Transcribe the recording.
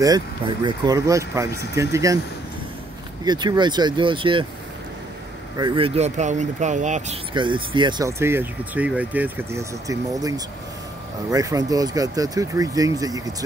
Bed, right rear quarter glass, privacy tint again. You got two right side doors here. Right rear door, power window, power locks. It's the SLT, as you can see right there. It's got the SLT moldings. Right front door's got 2-3 things that you can see.